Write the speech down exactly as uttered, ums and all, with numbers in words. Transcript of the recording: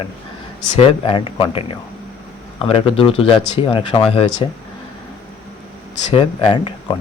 Save and continue. আমরা একটু দ্রুত যাচ্ছি, অনেক সময় হয়েছে। Save and continue.